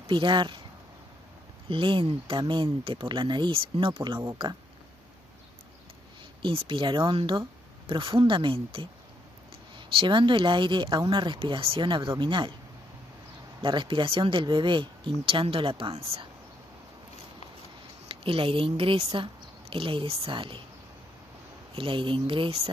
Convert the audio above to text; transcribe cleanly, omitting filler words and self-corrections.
Respirar lentamente por la nariz, no por la boca. Inspirar hondo, profundamente, llevando el aire a una respiración abdominal, la respiración del bebé hinchando la panza. El aire ingresa, el aire sale. El aire ingresa.